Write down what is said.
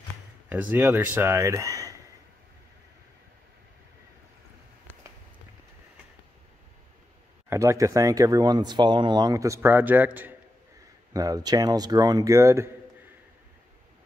as the other side. I'd like to thank everyone that's following along with this project. The channel's growing good.